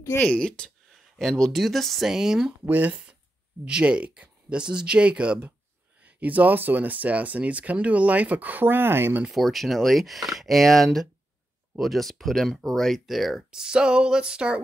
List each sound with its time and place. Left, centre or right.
0.2 s speech: centre
1.1 s speech: centre
2.6 s speech: right
9.3 s speech: centre